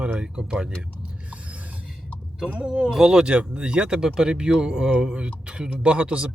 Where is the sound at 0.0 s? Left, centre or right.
Right.